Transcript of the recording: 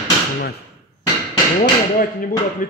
Снимать. Ну ладно, давайте не буду отвлекать.